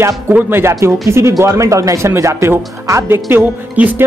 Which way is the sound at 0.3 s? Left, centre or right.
Right.